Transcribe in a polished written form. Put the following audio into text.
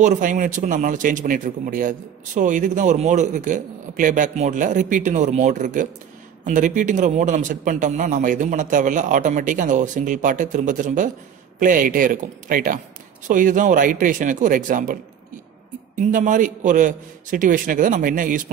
ஒவ்வொரு 5 மினிட்ஸுக்கும் நம்மளால் சேஞ்ச் பண்ணிகிட்டு இருக்க முடியாது. ஸோ இதுக்கு தான் ஒரு மோடு இருக்குது. ப்ளேபேக் மோடில் ரிப்பீட்டுன்னு ஒரு மோட் இருக்குது. அந்த ரிப்பீட்டுங்கிற மோடை நம்ம செட் பண்ணிட்டோம்னா நம்ம எதுவும் பண்ண தேவையில்ல, ஆட்டோமேட்டிக்காக அந்த ஒரு சிங்கிள் பாட்டை திரும்ப திரும்ப ப்ளே ஆகிட்டே இருக்கும். ரைட்டா? ஸோ இதுதான் ஒரு ஐட்ரேஷனுக்கு ஒரு எக்ஸாம்பிள். இந்த மாதிரி ஒரு சுச்சுவேஷனுக்கு தான் நம்ம என்ன யூஸ்.